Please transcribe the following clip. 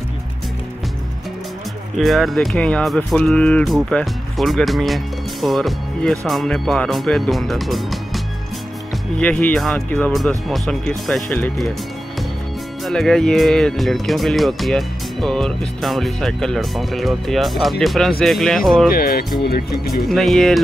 ये यार देखें, यहाँ पे फुल धूप है, फुल गर्मी है और ये सामने पहाड़ों पे धुंध है फुल। यही यहाँ की ज़बरदस्त मौसम की स्पेशलिटी है। ऐसा लगा ये लड़कियों के लिए होती है और इस तरह वाली साइकिल लड़कों के लिए होती है। आप डिफरेंस देख लें। और क्या है कि वो लड़कियों के लिए होती है? नहीं, ये।